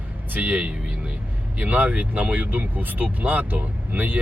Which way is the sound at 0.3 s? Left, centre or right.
Right.